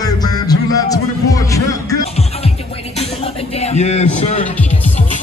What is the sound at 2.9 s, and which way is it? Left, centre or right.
Music, left.